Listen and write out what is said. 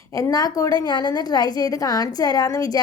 എന്നാൽ കൂടെ ഞാനൊന്ന് ട്രൈ ചെയ്ത് കാണിച്ചു തരാമെന്ന്.